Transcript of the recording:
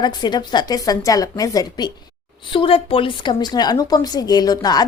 Syrup સાથે સંચાલકને ઝડપી. Surat police commissioner Anupamsinh ગેહલોતના.